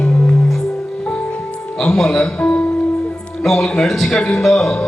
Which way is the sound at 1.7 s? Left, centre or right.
Centre.